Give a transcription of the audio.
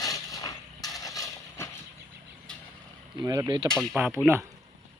Mahirap dito pag pahapon na.